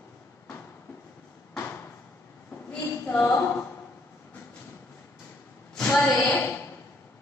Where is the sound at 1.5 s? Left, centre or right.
Left.